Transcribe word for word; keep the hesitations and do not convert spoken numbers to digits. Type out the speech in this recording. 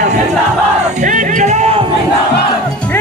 इनकलाब।